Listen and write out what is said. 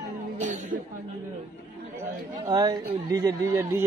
DJ, DJ, DJ.